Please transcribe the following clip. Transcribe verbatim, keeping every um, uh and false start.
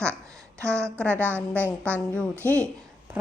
ค่ะท่ากระดานแบ่งปันอยู่ที่